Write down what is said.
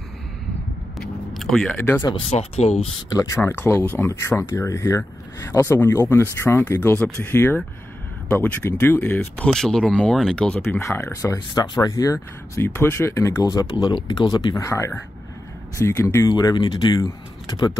Oh yeah, it does have a soft close, electronic close on the trunk area here. Also, when you open this trunk, it goes up to here. But what you can do is push a little more and it goes up even higher. So it stops right here. So you push it and it goes up a little, it goes up even higher. So you can do whatever you need to do to put